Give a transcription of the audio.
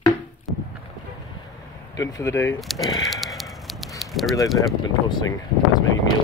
Done for the day. I realize I haven't been posting as many meal